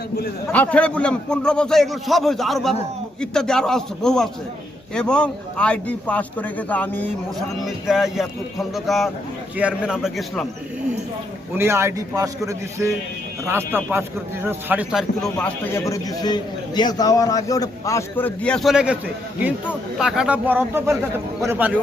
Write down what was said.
আর ছেড়ে বললাম 15 বছর এগুলো সব হয়েছে, আরো ইত্যাদি আরো আছে, বহু আছে। এবং আইডি পাস করে গেছে। আমি মোশাররফ মির্জা, ইয়াকুব খন্দকার চেয়ারম্যান, আমরা গেছিলাম, উনি আইডি পাস করে দিছে, রাস্তা পাস করে দিয়েছে, 4.5 কিলো রাস্তা ইয়ে করে দিছে। দিয়ে যাওয়ার আগে ওটা পাস করে দিয়ে চলে গেছে, কিন্তু টাকাটা বরাদ্দ করে পানি।